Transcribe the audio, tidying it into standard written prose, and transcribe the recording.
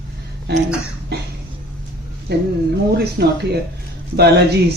And then Moore is not here. Balaji is.